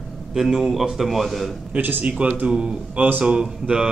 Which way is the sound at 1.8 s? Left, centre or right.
Right.